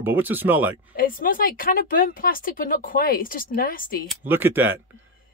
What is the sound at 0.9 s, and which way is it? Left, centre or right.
Speech, left.